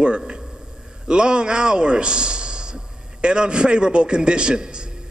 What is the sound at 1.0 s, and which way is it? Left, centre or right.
A man's voice, right.